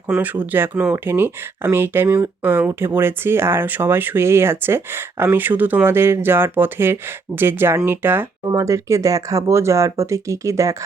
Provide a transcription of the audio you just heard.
এখনও সূর্য এখনও ওঠেনি। আমি এই টাইমে উঠে পড়েছি আর সবাই শুয়েই আছে। আমি শুধু তোমাদের যাওয়ার পথের যে জার্নিটা তোমাদেরকে দেখাবো, যাওয়ার পথে কি কি দেখা।